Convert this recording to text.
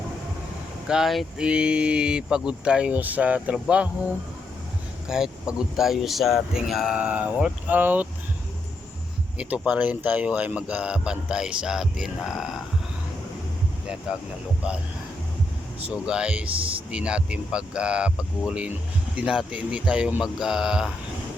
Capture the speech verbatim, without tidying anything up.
Kahit eh, pagod tayo sa trabaho, kahit pagod tayo sa ating ah, workout, ito pa rin tayo ay magbantay sa atin na tinatawag na lokal. So guys, di natin pag uh, pagulin, di natin hindi tayo mag ah,